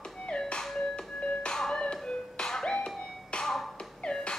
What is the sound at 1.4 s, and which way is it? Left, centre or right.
Music, centre.